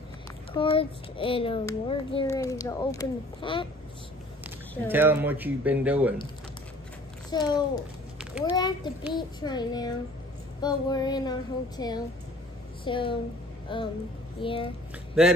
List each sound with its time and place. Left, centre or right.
0.5 s a child's voice: centre
4.8 s speech: centre
7.2 s a child's voice: centre
8.2 s a sound: centre
8.5 s a child's voice: centre